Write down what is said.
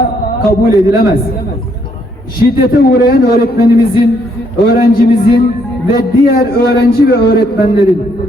Kabul edilemez. Şiddete uğrayan öğretmenimizin, öğrencimizin ve diğer öğrenci ve öğretmenlerin